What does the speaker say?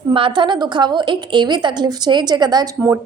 માથાનો દુખાવો એક એવી તકલીફ છે જે કદાચ.